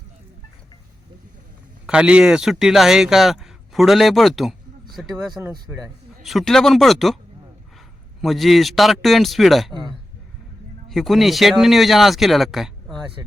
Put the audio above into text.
खाली सुट्टीला आहे का पुढं लय पळतो? सुट्टीपासून स्पीड आहे. सुट्टीला पण पळतो, म्हणजे start to end speed आहे. हे कुणी शेटने नियोजन आज केलेलं का काय? हा, शेट.